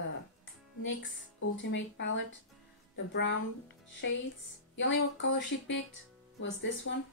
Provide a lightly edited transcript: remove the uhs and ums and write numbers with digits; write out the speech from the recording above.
NYX Ultimate Palette, the brown shades. The only color she picked was this one.